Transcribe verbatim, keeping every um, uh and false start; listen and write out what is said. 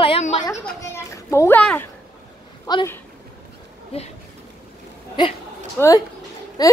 嚟啊，唔係啊，冇噶，我哋，喂。